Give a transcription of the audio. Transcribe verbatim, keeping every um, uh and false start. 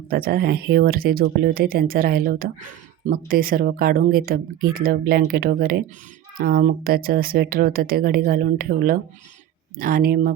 त्याचा हे वरती झोपले होते, त्यांचं राहिलं होतं. मग ते सर्व काढून घेत घेतलं ब्लँकेट वगैरे. मुक्ताचं स्वेटर होतं ते घडी घालून ठेवलं आणि मग.